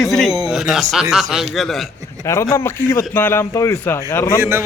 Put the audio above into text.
അങ്ങനെ. കാരണം നമുക്ക് 24-ാമത്തെ വയസ്സാ. കാരണം.